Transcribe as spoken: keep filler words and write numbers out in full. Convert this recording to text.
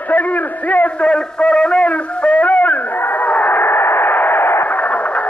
Seguir siendo el coronel Perón.